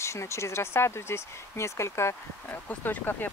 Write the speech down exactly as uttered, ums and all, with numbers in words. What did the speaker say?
Через рассаду здесь несколько кусточков я